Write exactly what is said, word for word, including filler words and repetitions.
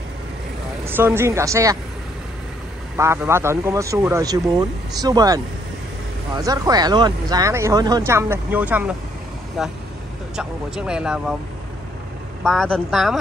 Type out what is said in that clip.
Đấy, sơn zin cả xe. ba phẩy ba tấn Komatsu đời số bốn, siêu bền. Đấy, rất khỏe luôn, giá lại hơn hơn trăm này, nhô trăm này. Đây, tự trọng của chiếc này là vào ba tấn tám.